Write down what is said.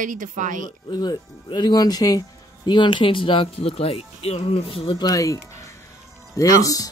Ready to fight. Look, what do you want to change? You want to change the dog to look like? You want it to look like this?